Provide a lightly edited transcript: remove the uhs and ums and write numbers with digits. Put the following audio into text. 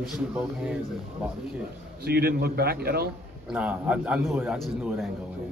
Shoot both hands and block the kick. So you didn't look back at all? Nah, I knew it. I just knew it ain't going in.